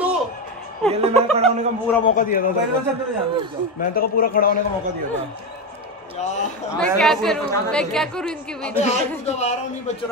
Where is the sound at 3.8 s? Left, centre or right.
Left.